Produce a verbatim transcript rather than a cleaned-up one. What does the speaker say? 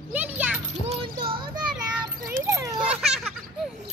Lilia, mundo.